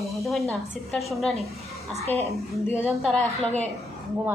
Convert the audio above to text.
দেখইন না, চিৎকার শুনরানি? আজকে দুইজন তারা একলগে ঘুমার।